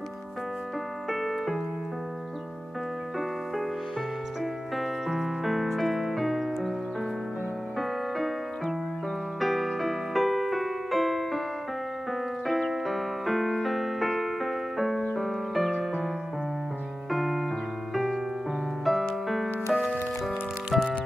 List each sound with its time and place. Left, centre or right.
1.1 s keyboard: centre
4.7 s music: centre
9.4 s music: centre
12.1 s keyboard: centre
15.1 s music: centre
17.1 s music: centre